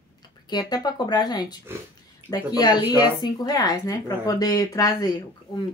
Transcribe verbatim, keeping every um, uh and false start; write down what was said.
Porque até pra cobrar, gente, daqui ali é cinco reais, né? Pra poder trazer o,